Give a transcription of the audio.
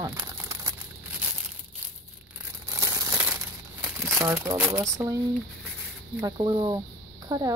I'm sorry for all the rustling, like a little cutout.